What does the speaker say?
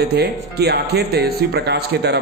थे कि आखिर तेजस्वी प्रकाश की तरफ।